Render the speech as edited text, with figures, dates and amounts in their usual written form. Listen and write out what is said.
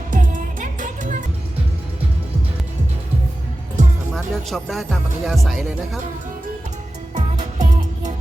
สามารถเลือกช็อปได้ตามอัธยาศัยเลยนะครับ